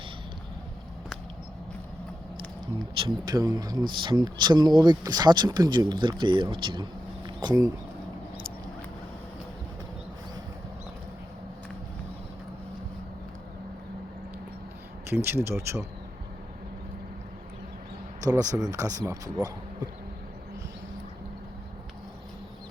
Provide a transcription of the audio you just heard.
1000평, 한 3,500, 4,000평 정도 될 거예요, 지금. 콩. 경치는 좋죠. 돌아서면 가슴 아프고.